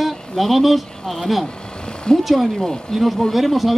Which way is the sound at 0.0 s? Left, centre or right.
Centre.